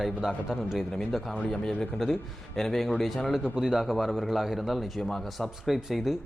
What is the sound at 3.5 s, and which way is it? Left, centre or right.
A man's voice, centre.